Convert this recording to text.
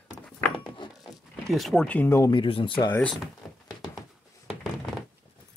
is 14 millimeters in size.